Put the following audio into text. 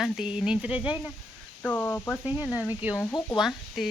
તે નીંજરે જાય ને તો પછી હે ને મેં કહ્યું હુકવા તે.